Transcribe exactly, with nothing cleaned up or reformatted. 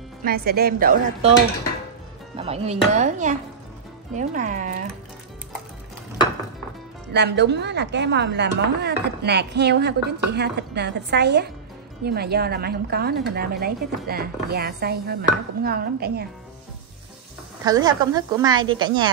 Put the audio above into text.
Mai sẽ đem đổ ra tô. Mà mọi người nhớ nha, nếu mà làm đúng là cái món là món thịt nạc heo ha cô chú anh chị ha, thịt thịt xay á. Nhưng mà do là Mai không có nên thành ra Mai lấy cái thịt gà xay thôi mà nó cũng ngon lắm cả nhà. Thử theo công thức của Mai đi cả nhà.